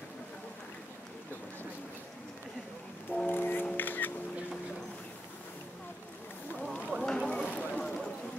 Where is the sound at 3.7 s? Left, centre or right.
Left.